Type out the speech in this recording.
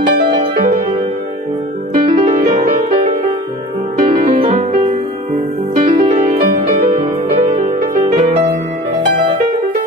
(no speech)